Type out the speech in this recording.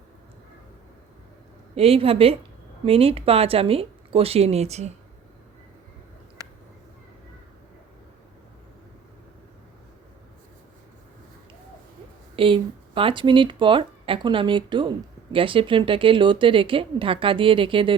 এইভাবে মিনিট 5 আমি কষিয়ে নিয়েছি। এই 5 মিনিট পর এখন আমি একটু গ্যাসের ফ্লেমটাকে লোতে রেখে ঢাকা দিয়ে রেখে।